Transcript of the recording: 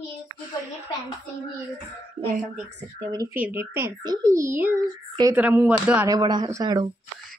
Heels भी पड़ी है, फैंसी हील्स। आप देख सकते हो मेरी favourite fancy heels. ये तेरा मुंह ਵੱਧ आ रहा बड़ा साइड हो।